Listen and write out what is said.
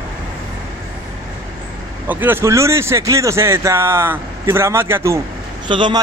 Ο κύριος Κουλούρης κλείδωσε την πραμάτια του στο δωμάτιο.